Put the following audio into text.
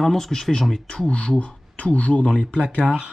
Généralement, ce que je fais, j'en mets toujours, toujours dans les placards.